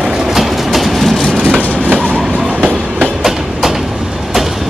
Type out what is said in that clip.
(no speech)